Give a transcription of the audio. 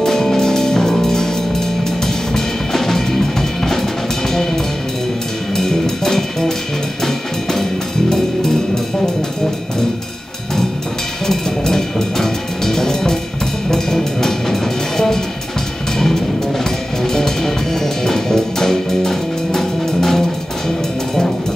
(no speech)